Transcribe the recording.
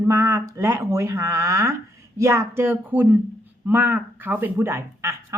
มากและโหยหา อยากเจอคุณมากเขาเป็นผู้ใดอ่ะ